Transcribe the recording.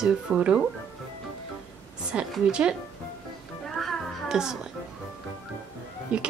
To photo, set widget, this one. You